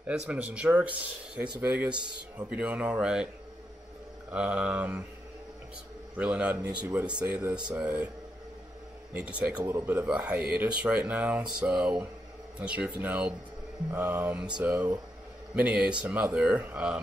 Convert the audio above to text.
Hey, Spinners and Sharks, Ace of Vegas, hope you're doing alright. It's really not an easy way to say this. I need to take a little bit of a hiatus right now, so not sure if you know. So Mini Ace, her mother,